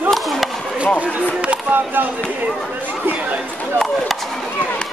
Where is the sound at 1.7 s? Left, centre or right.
Right.